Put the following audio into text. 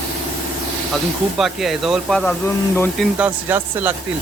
अजून खूप बाकी आहे, जवळपास अजून 2-3 तास जास्त लागतील.